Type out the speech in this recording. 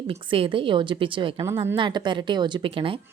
Mix ചെയ്ത് യോജിപ്പിച്ച് വെക്കണം. നന്നായിട്ട് പുരട്ടി യോജിപ്പിക്കണേ.